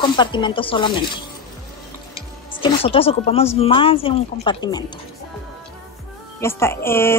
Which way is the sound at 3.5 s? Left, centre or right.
Centre.